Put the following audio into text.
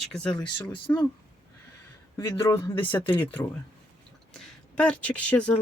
Залишилось. Ну, відро 10-літрове. Перчик ще залишився.